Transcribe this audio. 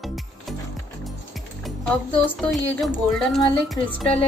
अब दोस्तों ये जो गोल्डन वाले क्रिस्टल है।